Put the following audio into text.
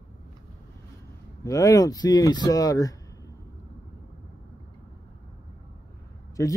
But I don't see any solder. There's